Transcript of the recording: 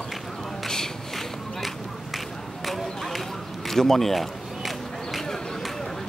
Jumoniere.